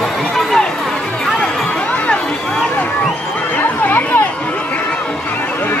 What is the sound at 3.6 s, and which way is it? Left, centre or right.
Chatter, left.